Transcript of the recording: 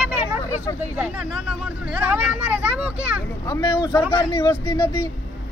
બે નોટિસો થઈ જાય. હવે અમારે જાવું ક્યાં? અમે હું સરકારની વસ્તી નથી.